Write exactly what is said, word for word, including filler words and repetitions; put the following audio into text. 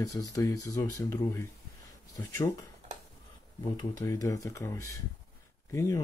Це, здається, зовсім другий значок, бо тут йде така ось лінія.